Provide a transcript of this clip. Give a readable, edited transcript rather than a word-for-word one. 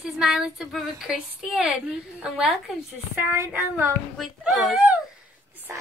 This is my little brother Christian, and welcome to Sign Along with Us.